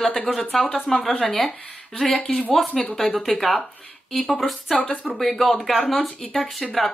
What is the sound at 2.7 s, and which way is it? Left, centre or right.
Speech, left.